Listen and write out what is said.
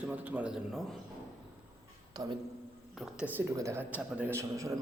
শুধুমাত্র তোমাদের জন্য। তো আমি ঢুকতেছি, ঢুকে দেখাচ্ছি আপনাদেরকে সরাসরি।